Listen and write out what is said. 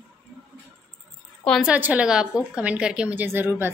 कौन सा अच्छा लगा आपको कमेंट करके मुझे ज़रूर बताएं।